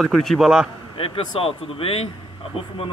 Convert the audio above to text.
De Curitiba lá. E aí pessoal, tudo bem? A Búfalo.